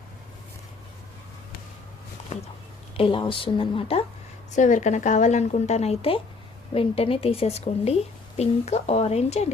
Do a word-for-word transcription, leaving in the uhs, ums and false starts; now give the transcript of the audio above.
ఇలా వస్తుందన్నమాట. సో ఎవరికైనా కావాలనుకుంటానైతే వెంటనే తీసేసుకోండి. Pink, orange and.